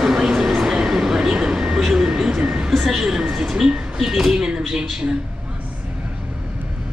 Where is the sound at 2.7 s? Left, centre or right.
Centre.